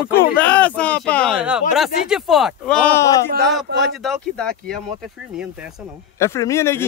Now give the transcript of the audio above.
Conversa, rapaz! Não, bracinho de foca. Pode dar o que dá aqui, a moto é firminha, não tem essa não. É firminha, neguinho?